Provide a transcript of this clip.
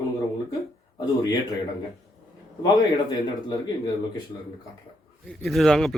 வாங்கணுங்கிறவங்களுக்கு அது ஒரு ஏற்ற இடங்க. வாங்க, இடத்த எந்த இடத்துல இருக்குது, எங்கள் லொக்கேஷனில் இருந்து காட்டுறேன். இதுதாங்க.